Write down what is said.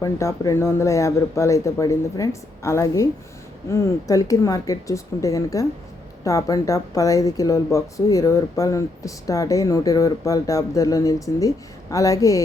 And top 250 రూపాయలు అయితే పడింది ఫ్రెండ్స్. అలాగే కలికిరి మార్కెట్ చూసుకుంటే కనుక top and top 15 కిలోల బాక్సు 20 రూపాయల నుండి స్టార్ట్ అయ్యి 120 రూపాయల టాప్ ధరలో నిలిచింది. అలాగే.